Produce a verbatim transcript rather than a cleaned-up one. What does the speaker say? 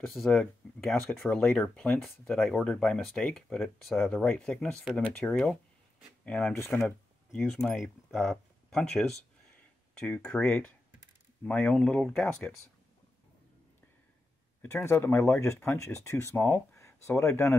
This is a gasket for a later plinth that I ordered by mistake, but it's uh, the right thickness for the material. And I'm just gonna use my uh, punches to create my own little gaskets. It turns out that my largest punch is too small, so what I've done